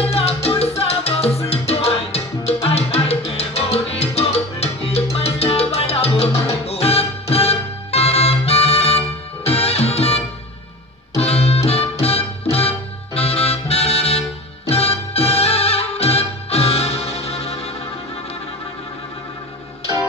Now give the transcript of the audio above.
Baila muy sabrosito. Ay, ay, ay, qué bonito. Ven y baila, baila bonito.